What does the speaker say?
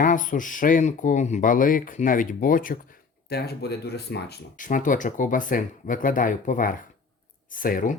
М'ясо, шинку, балик, навіть бочок теж буде дуже смачно. Шматочок ковбаси викладаю поверх сиру.